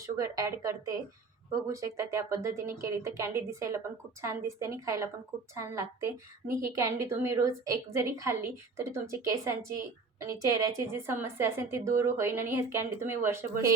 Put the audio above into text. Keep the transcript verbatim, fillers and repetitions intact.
Sugar add करते. बघू शकता, त्या पद्धतीने केली तर कँडी दिसायला पण खूप छान दिसते आणि खायला पण खूप छान लागते. आणि ही कँडी तुम्ही रोज एक जरी खाल्ली तरी तुमची केसांची आणि चेहऱ्याची जी समस्या असेल ती दूर होईल आणि हे कँडी तुम्ही वर्षभर.